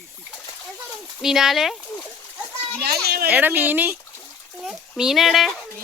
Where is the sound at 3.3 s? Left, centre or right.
Right.